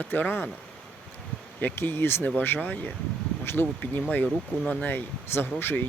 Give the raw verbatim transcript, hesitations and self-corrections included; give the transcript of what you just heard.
Тирана, який її зневажає, можливо, піднімає руку на неї, загрожує.